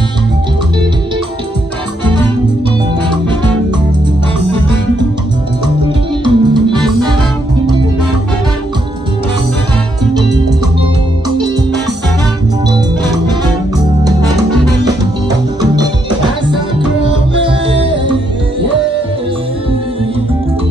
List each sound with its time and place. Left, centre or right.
6.2 s music: centre
13.7 s music: centre
15.7 s music: centre